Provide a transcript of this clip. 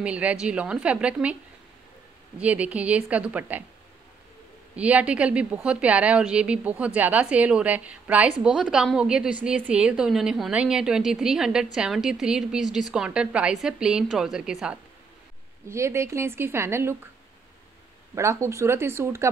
मिल रहा है जी lawn fabric में। ये देखें, ये इसका दुपट्टा है। ये आर्टिकल भी बहुत प्यारा है और ये भी बहुत ज़्यादा सेल हो रहा है। प्राइस बहुत कम हो गई है तो इसलिए सेल तो इन्होंने होना ही है। 2373 rupees discounted price है प्लेन ट्राउज़र के साथ। ये देख लें इसकी फाइनल लुक, बड़ा खूबसूरत इस सूट का।